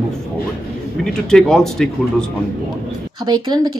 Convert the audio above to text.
Move forward. We need to take all stakeholders on board. Haba ïakren bad ki